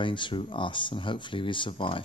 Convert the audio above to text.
Going through us, and hopefully we survive.